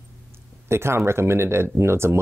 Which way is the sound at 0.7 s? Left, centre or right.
Right.